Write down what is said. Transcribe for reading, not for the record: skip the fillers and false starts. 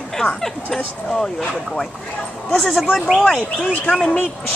Huh? Just, oh, you're a good boy. This is a good boy. Please come and meet.